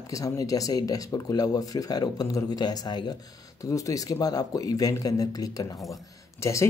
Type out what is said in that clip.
आपके सामने जैसे ही डैशबोर्ड खुला हुआ, free fire open करोगे तो ऐसा आएगा। तो दोस्तों इसके बाद आपको इवेंट के अंदर क्लिक करना होगा। जैसे